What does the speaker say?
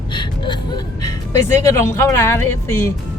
ไปซื้อขนมเข้าร้าน FC